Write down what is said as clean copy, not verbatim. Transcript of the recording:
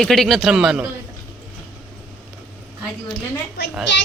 ઘડીક નથી રમવાનું. ખાધી એટલે ને.